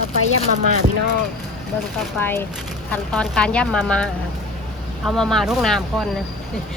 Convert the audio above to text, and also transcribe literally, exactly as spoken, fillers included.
ต่อไปยำมาม่าพี่น้องเบิ่งต่อไปขั้นตอนการยำมาม่า เอามาม่าลงน้ำก่อนนะ